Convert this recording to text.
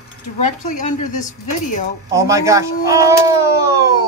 Directly under this video. Oh my gosh. Oh!